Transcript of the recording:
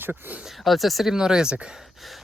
Але це все рівно ризик.